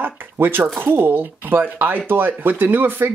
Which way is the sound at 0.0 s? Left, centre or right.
Right.